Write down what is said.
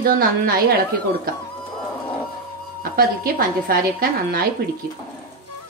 ഇത് നന്നായി ഇളക്കി കൊടുക്കാം. അപ്പം അതിലേക്ക് പഞ്ചസാരയൊക്കെ നന്നായി പിടിക്കും.